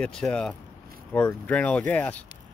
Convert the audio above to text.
Or drain all the gas.